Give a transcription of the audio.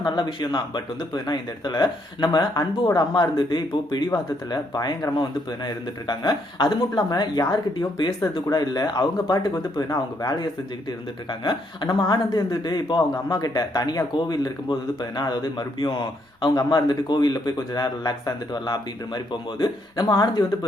நல்ல விஷயம் தான். பட் வந்து பார்த்தீங்கன்னா இந்த இடத்துல நம்ம அன்புவோட அம்மா இருந்துட்டு இப்போ பிடிவாதத்துல பயங்கரமா வந்து பார்த்தீங்கன்னா இருந்துட்டு இருக்காங்க. அது மட்டும் இல்லாம யாருக்கிட்டையும் பேசுறது கூட இல்லை, அவங்க பாட்டுக்கு வந்து பார்த்தீங்கன்னா அவங்க வேலையை செஞ்சுக்கிட்டு இருந்துட்டு இருக்காங்க. நம்ம ஆனந்த் இருந்துட்டு இப்போ அவங்க அம்மா கிட்ட தனியா கோவில்ல இருக்கும்போது வந்து பார்த்தீங்கன்னா, அதாவது மறுபடியும் அவங்க அம்மா இருந்துட்டு கோவில்ல போய் கொஞ்ச நேரம் ரிலாக்ஸா இருந்துட்டு வரலாம் அப்படின்ற மாதிரி போகும்போது நம்ம ஆனந்தி வந்து.